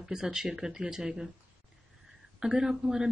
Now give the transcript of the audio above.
आपके साथ शेयर कर दिया जाएगा। अगर आप हमारा